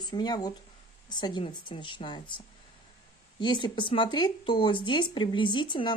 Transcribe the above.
У меня вот с 11 начинается. Если посмотреть, то здесь приблизительно,